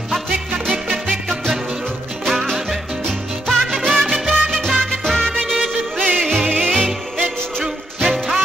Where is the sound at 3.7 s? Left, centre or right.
Centre.